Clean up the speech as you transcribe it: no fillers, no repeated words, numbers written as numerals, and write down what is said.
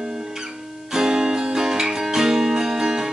(no speech)